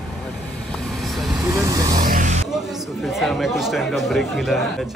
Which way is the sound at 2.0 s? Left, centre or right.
Right.